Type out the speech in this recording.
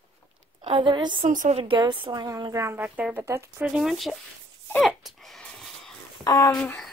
There is some sort of ghost lying on the ground back there, but that's pretty much it.